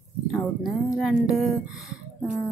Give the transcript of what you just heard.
അവിടുന്ന് രണ്ട്.